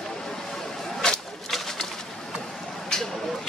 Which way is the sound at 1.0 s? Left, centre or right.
Centre.